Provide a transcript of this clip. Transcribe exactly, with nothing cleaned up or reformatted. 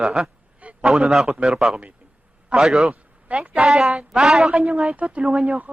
Ha? Mauna na ako at meron pa ako meeting. Bye, girls. Bye, Thanks, Dad. Dad. Bye. Hawakan niyo nga ito. Tulungan niyo ako.